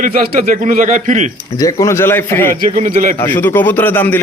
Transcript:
চার্জটা যে কোনো জায়গায় ফ্রি। যে কোনো জেলায় ফ্রি। হ্যাঁ, যে কোনো জেলায় ফ্রি। শুধু কবুতরের দাম দিলে।